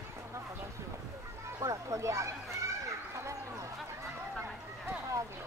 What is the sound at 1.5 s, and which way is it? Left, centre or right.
Speech, right.